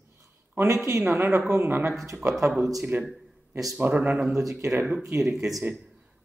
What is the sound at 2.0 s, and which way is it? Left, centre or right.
Speech, right.